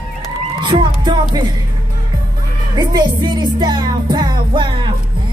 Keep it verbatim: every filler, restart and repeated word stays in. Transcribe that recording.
Trunk thumping. This that city style, pow wow.